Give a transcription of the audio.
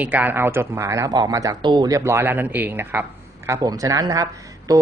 มีการเอาจดหมายนะครับออกมาจากตู้เรียบร้อยแล้วนั่นเองนะครับครับผมฉะนั้นนะครับ